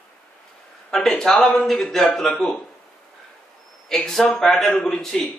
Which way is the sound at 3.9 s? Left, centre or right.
Centre.